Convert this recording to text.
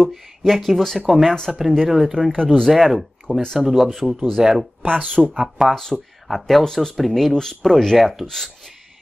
E aqui você começa a aprender eletrônica do zero, começando do absoluto zero, passo a passo, até os seus primeiros projetos.